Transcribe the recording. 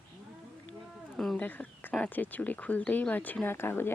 দেখো কাঁচের চুড়ি খুলতেই পারছি না, কাগজে।